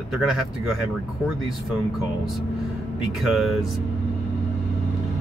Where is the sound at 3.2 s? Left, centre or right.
Centre.